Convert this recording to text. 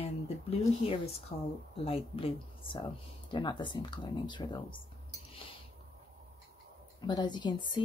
And the blue here is called light blue, so they're not the same color names for those. But as you can see,